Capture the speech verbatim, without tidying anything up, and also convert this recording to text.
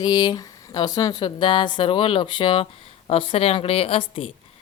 असूनसुद्धा सर्व लक्ष अप्सरांकडे असते.